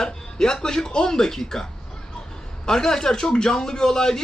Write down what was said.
Yaklaşık 10 dakika. Arkadaşlar, çok canlı bir olay değil.